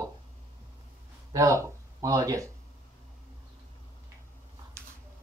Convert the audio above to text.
Дай лапу. Молодец.